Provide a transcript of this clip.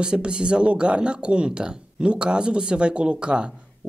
Você precisa logar na conta. No caso, você vai colocar